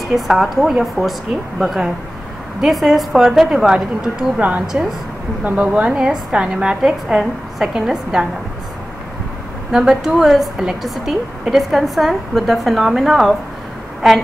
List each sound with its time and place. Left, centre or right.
0.1 s a woman's voice: centre
4.4 s a woman's voice: right
9.7 s a woman's voice: centre